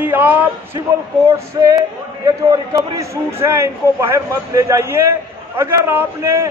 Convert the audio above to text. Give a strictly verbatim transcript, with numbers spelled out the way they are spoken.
आप civil court से ये जो रिकवरी सूट्स हैं, इनको बाहर मत ले जाइए। अगर आपने।